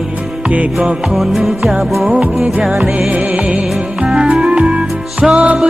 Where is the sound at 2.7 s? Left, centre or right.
Right.